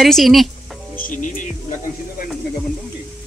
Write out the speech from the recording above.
Dari sini. Di sini, di belakang situ kan Megamendung nih.